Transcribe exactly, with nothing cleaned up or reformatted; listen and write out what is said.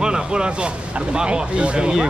我若不来说，两百块。